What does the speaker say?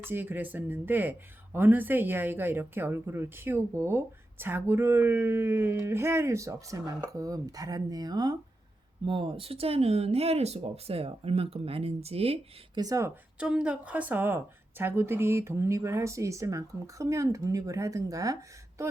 그랬었는데 어느새 이 아이가 이렇게 얼굴을 키우고 자구를 헤아릴 수 없을 만큼 달았네요. 뭐 숫자는 헤아릴 수가 없어요. 얼만큼 많은지. 그래서 좀 더 커서 자구들이 독립을 할 수 있을 만큼 크면 독립을 하든가 또.